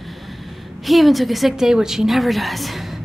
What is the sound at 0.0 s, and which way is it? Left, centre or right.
A woman's voice, centre.